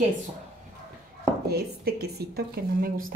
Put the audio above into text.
Queso. Este quesito que no me gusta.